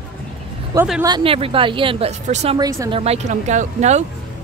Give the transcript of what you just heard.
Well, they're letting everybody in, but for some reason they're making them go. No.